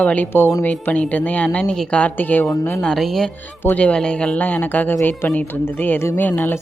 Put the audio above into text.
வழி போகும்னு வெயிட் பண்ணிகிட்டு இருந்தேன். ஏன்னா இன்றைக்கி கார்த்திகை 1, நிறைய பூஜை வேலைகள்லாம் எனக்காக வெயிட் பண்ணிகிட்டு இருந்தது. எதுவுமே என்னால்.